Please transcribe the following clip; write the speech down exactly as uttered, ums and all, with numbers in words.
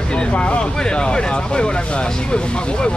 都不知道阿东在那个鱼市场。